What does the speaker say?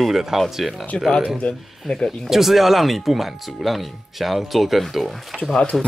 的套件啊，就把它涂成那个荧光，就是要让你不满足，让你想要做更多，就把它涂。